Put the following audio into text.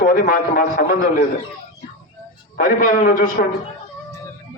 మాకు సంబంధం లేదు. పరిపాలనలో చూసుకోండి.